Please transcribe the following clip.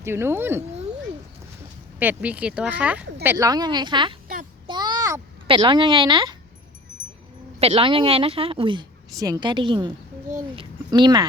อยู่นู่น เป็ดมีกี่ตัวคะ เป็ดร้องยังไงคะ กับดาบ เป็ดร้องยังไงนะ เป็ดร้องยังไงนะคะ อุ้ย เสียงกระดิ่ง มีหมา